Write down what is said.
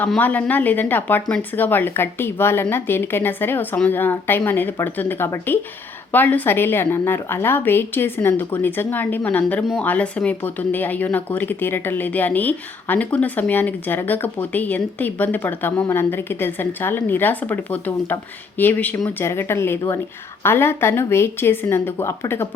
అమ్మాలన్నా లేదంటే అపార్ట్మెంట్స్గా వాళ్ళు కట్టి ఇవ్వాలన్నా దేనికైనా సరే టైం అనేది పడుతుంది కాబట్టి వాళ్ళు సరేలే అని అన్నారు. అలా వెయిట్ చేసినందుకు నిజంగా అండి మనందరము ఆలస్యమైపోతుంది, అయ్యో నా కోరిక తీరటం లేదే అని అనుకున్న సమయానికి జరగకపోతే ఎంత ఇబ్బంది పడతామో మనందరికీ తెలుసని చాలా నిరాశ పడిపోతూ ఉంటాం, ఏ విషయము జరగటం లేదు అని. అలా తను వెయిట్ చేసినందుకు అప్పటికప్పుడు.